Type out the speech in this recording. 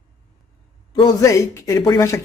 প্রোজেইক এর পরিভাষা।